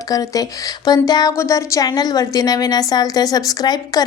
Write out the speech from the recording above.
करते. पण त्या अगोदर चॅनलवरती नवीन असाल तर सबस्क्राईब करा.